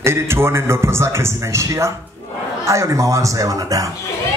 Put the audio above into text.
Ili tuone ndoto zake zinaishia. Hayo ni mawazo ya wanadamu.